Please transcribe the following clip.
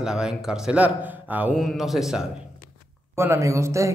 La va a encarcelar, aún no se sabe. Bueno amigos, ¿ustedes